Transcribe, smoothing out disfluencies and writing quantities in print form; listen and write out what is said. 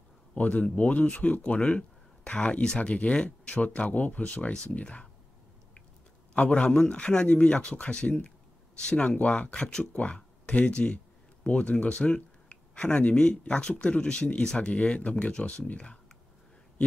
얻은 모든 소유권을 다 이삭에게 주었다고 볼 수가 있습니다. 아브라함은 하나님이 약속하신 신앙과 가축과 대지 모든 것을 하나님이 약속대로 주신 이삭에게 넘겨주었습니다.